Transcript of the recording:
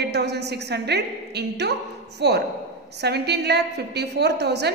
8,600 into 4, 17,54,000.